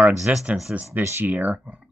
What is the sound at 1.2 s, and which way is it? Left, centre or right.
Speech, right.